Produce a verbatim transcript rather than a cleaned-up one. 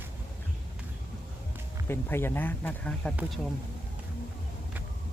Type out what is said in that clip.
เป็นพญานาคนะคะท่านผู้ชม